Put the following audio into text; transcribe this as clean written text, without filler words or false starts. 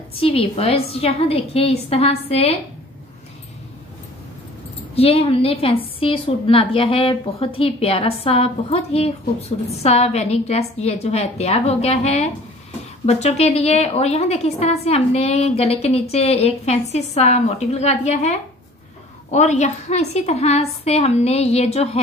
जी viewers, यहाँ देखिए इस तरह से ये हमने फैंसी सूट बना दिया है, बहुत ही प्यारा सा, बहुत ही खूबसूरत सा वेडिंग ड्रेस ये जो है तैयार हो गया है बच्चों के लिए। और यहाँ देखिए इस तरह से हमने गले के नीचे एक फैंसी सा मोटिव लगा दिया है और यहाँ इसी तरह से हमने ये जो है।